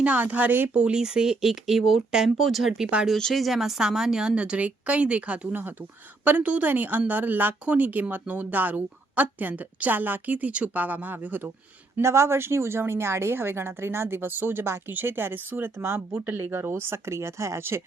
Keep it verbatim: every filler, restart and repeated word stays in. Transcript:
ના આધારે પોલીસે એક એવો ટેમ્પો ઝડપી પાડ્યો છે, જેમાં સામાન્ય નજરે કંઈ દેખાતું ન હતું, પરંતુ તેની અંદર લાખોની કિંમતનો દારૂ અત્યંત ચાલાકીથી છુપાવવામાં આવ્યો હતો. નવા વર્ષની ઉજવણીને આડે હવે ગણતરીના દિવસો જ બાકી છે, ત્યારે સુરતમાં બુટલેગરો સક્રિય થયા છે.